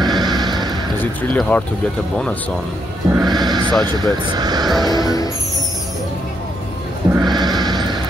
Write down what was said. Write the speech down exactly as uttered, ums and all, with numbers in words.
Is it really hard to get a bonus on such a bets?